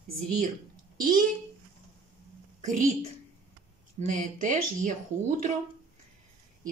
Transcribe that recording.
Звір. І кріт. В неї теж є хутро. І